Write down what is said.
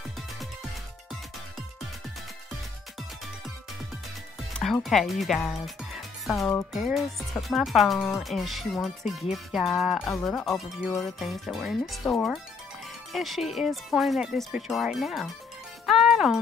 Okay, you guys. So Paris took my phone and she wants to give y'all a little overview of the things that were in the store. And she is pointing at this picture right now. I don't